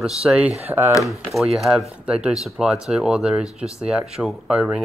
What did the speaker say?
To see, or you have, they do supply two, or there is just the actual O-ring.